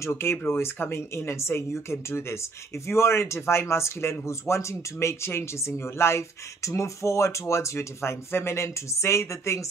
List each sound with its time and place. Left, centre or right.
0.0 s speech: left